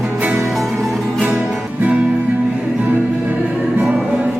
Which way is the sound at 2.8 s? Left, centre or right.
Right.